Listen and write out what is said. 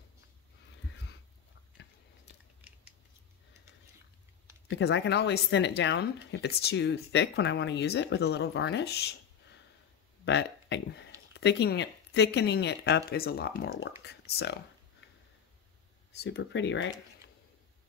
Because I can always thin it down if it's too thick when I want to use it with a little varnish. But thickening it up is a lot more work. So super pretty, right?